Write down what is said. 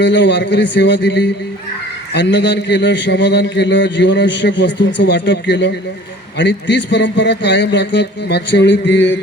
वेळेला वारकरी सेवा दिली, अन्नदान केलं, श्रमदान केलं, जीवनावश्यक वस्तूंचं वाटप केलं आणि तीच परंपरा कायम राखत मागच्या वेळी.